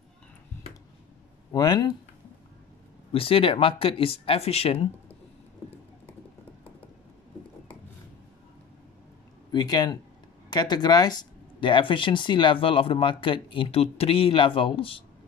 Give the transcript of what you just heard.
When we say that market is efficient, we can categorize the efficiency level of the market into three levels.